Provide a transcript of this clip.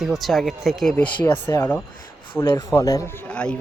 হচ্ছে আগের থেকে বেশি আছে আরো ফুলের ফলের।